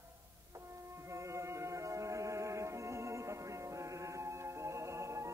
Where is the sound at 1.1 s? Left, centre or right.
Right.